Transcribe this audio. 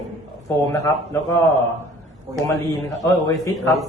โฟมนะครับ แล้วก็ โฟมาลีนครับเออโอเอซิสครับ